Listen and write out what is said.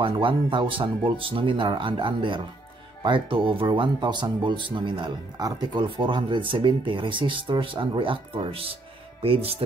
1,000 volts nominal and under. Part 2, over 1,000 volts nominal. Article 470, Resistors and Reactors, page